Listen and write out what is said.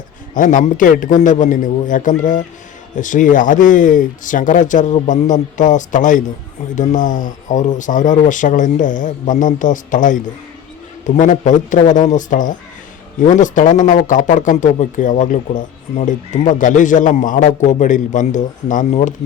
ಅದೇ ನಂಬಿಕೆ ಇಟ್ಕೊಂಡೇ ಬನ್ನಿ ನೀವು. ಯಾಕಂದರೆ ಶ್ರೀ ಆದಿ ಶಂಕರಾಚಾರ್ಯರು ಬಂದಂಥ ಸ್ಥಳ ಇದು. ಇದನ್ನು ಅವರು ಸಾವಿರಾರು ವರ್ಷಗಳ ಹಿಂದೆ ಬಂದಂಥ ಸ್ಥಳ ಇದು. ತುಂಬಾ ಪವಿತ್ರವಾದ ಒಂದು ಸ್ಥಳ. ಈ ಒಂದು ಸ್ಥಳನ ನಾವು ಕಾಪಾಡ್ಕೊಂತ ಹೋಗ್ಬೇಕು ಯಾವಾಗಲೂ ಕೂಡ. ನೋಡಿ, ತುಂಬ ಗಲೀಜೆಲ್ಲ ಮಾಡೋಕ್ಕೆ ಹೋಗ್ಬೇಡಿ ಇಲ್ಲಿ ಬಂದು. ನಾನು.